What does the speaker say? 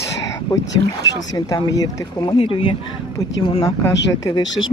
Потім щось він там її втихомирює, потім вона каже: "Ти лишиш